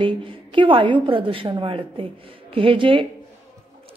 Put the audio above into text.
की वायू प्रदूषण वाढते, की हे जे.